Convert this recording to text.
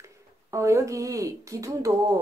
여기 기둥도.